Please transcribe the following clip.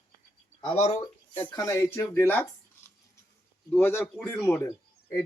আবারও একখানা HF deluxe, 2020-র model.